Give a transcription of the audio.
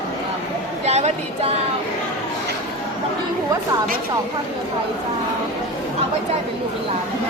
ยายหวัดดีเจ้า ทองดี ภูวษา เบอร์ 2 พรรคเพื่อไทยเจ้า เอาไว้ใจ๊เป๋นลูกเป๋นหลานนะ